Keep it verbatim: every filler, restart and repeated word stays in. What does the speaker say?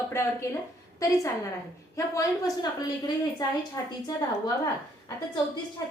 कपड्यावर केलं तरी चालणार आहे. ह्या पॉईंट पासून आपल्याला इकडे घ्यायचा आहे छातीचा दहावा भाग. आता चौतीस छाती.